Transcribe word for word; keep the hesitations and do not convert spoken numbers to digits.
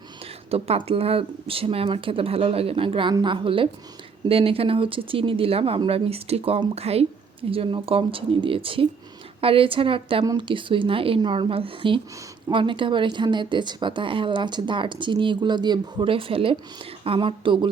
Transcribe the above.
তো পাতলা সেমাই আমার খেতে ভালো লাগে না গ্রান না হলে। দেন এখানে হচ্ছে চিনি দিলাম, আমরা মিষ্টি কম খাই এই জন্য কম চিনি দিয়েছি। আর এছাড়া আর তেমন কিছুই না, এই নর্মালি। অনেকে আবার এখানে তেজপাতা, এলাচ, দারচিনি এগুলো দিয়ে ভরে ফেলে, আমার তো ওগুলো।